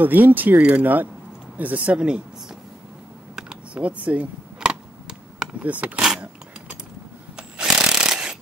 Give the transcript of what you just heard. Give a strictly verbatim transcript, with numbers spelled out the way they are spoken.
So the interior nut is a seven eighths. So let's see if this will come out.